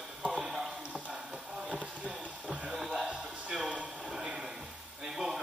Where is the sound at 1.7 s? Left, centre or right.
Centre.